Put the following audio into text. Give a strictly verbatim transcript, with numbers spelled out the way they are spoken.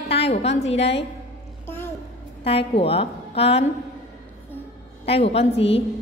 Tai của con gì đây? Tai. Tai của con. Tai của con gì?